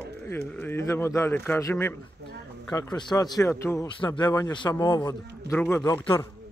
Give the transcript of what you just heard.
Idemo dalje, kaži mi, kakva je situacija tu, snabdevanje samo ovo, drugo, doktor?